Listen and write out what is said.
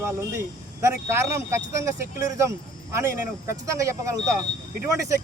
వాళ్ళు ఉంది. దానికి కారణం ఖచ్చితంగా సెక్యులరిజం అని నేను ఖచ్చితంగా చెప్పగలుగుతా. ఇటువంటి.